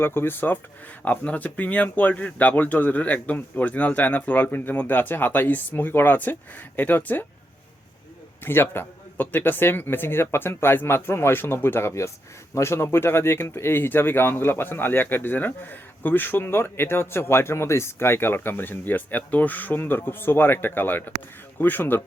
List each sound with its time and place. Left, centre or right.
0.0 s speech: left
8.4 s speech: left